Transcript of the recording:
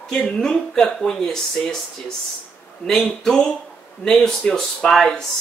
Que nunca conhecestes, nem tu, nem os teus pais.